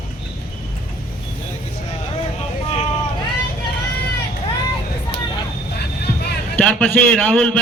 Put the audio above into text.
ત્યાર પછી રાહુલભાઈ.